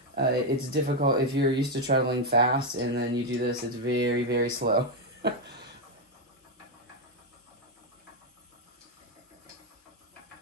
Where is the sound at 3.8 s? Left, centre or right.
Right.